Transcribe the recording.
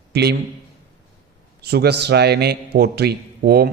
க்ளீம் சுகஸ்ராயனே போற்றி. ஓம்.